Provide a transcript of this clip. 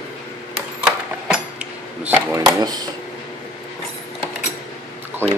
Miscellaneous. Clean.